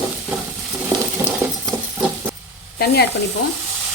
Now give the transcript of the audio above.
தண்ணி ஆட் பண்ணிப்போம்.